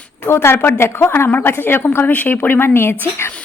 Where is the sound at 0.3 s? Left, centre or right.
Left.